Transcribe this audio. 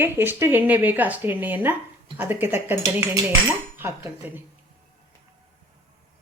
ಎಷ್ಟು ಎಣ್ಣೆ ಬೇಕೋ ಅಷ್ಟು ಎಣ್ಣೆಯನ್ನು, ಅದಕ್ಕೆ ತಕ್ಕಂತೆಯೇ ಎಣ್ಣೆಯನ್ನು ಹಾಕ್ಕೊಳ್ತೇನೆ.